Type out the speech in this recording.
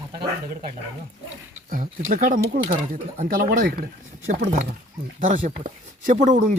आता का दगड काढला पाहिजे. हा, तिथलं काढा, मोकळं करा तिथलं आणि त्याला वडा इकडे. शेपट धरा. धरा शेपट, शेपट ओढून.